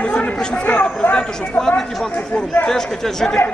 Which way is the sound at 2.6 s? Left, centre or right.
Centre.